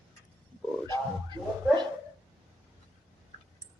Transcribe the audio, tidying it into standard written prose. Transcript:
Боже, боже, боже.